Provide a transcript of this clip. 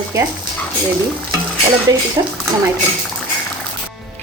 এতিয়া ৰেডি। অলপ দেৰি পিছত নমাই থ'ম।